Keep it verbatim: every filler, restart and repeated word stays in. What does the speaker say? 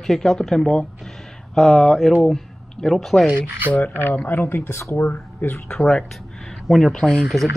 Kick out the pinball. Uh, it'll it'll play, but um, I don't think the score is correct when you're playing because it